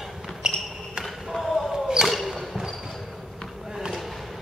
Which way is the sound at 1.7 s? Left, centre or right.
Centre.